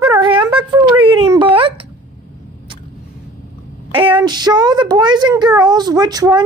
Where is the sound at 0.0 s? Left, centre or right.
Centre.